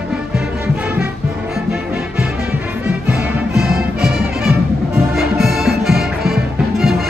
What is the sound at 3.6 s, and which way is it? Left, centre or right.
Music, right.